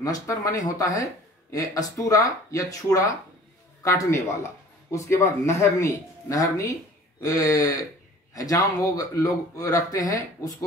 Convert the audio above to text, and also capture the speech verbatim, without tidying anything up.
नश्तर माने होता है अस्तूरा या छुरा काटने वाला। उसके बाद नहरनी, नहरनी हजाम वो लोग रखते हैं उसको।